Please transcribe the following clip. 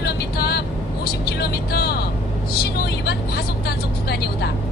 Km 앞 50km 신호위반 과속단속 구간이 오다.